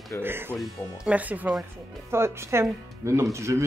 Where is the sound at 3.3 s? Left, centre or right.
Right.